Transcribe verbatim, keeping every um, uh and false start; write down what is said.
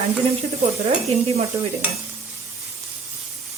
அஞ்சு நிமிஷத்துக்கு ஒரு தடவை கிண்டி மட்டும் விடுங்க.